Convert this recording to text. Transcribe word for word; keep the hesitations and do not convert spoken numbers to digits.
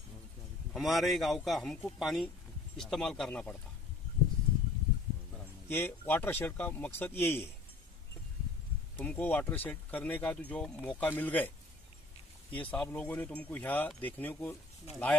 हमारे गांव का हमको पानी इस्तेमाल करना पड़ता। ये वाटर शेड का मकसद यही है। तुमको वाटर शेड करने का तो जो मौका मिल गए, ये सब लोगों ने तुमको यहाँ देखने को लाया।